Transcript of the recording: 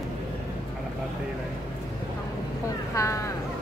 เอาละปาร์ตี้เลย ต้องโพกผ้า